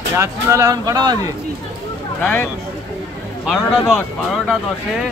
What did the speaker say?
রাত্রিবেলা এখন কটা বাজে? প্রায় 12টা 10। 12টা 10-এ।